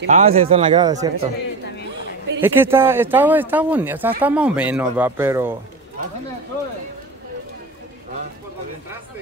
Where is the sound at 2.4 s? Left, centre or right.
Centre.